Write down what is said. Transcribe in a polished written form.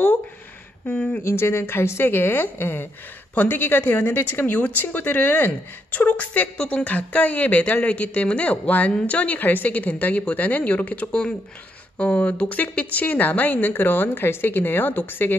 이제는 갈색에 번데기가 되었는데 지금 이 친구들은 초록색 부분 가까이에 매달려 있기 때문에 완전히 갈색이 된다기보다는 이렇게 조금 녹색빛이 남아있는 그런 갈색이네요. 녹색에.